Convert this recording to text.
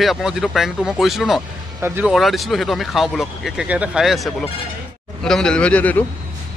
সেই আপোনাক যিটো প্ৰেংকটো মই কৰিছিলোঁ ন, তাত যিটো অৰ্ডাৰ দিছিলোঁ সেইটো আমি খাওঁ ব'লক। কেকেহঁতে খায়ে আছে ব'লক। এইটো আমি ডেলিভাৰী দিয়াটো এইটো।